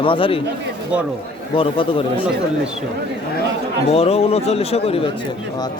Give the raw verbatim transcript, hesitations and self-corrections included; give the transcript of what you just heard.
মাঝারি? বড়। বড় কত করে বেচছেন? উনচল্লিশশো। বড় উনচল্লিশশো করে বেচছেন। আচ্ছা।